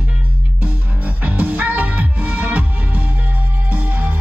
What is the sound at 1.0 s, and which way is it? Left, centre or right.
Music, right.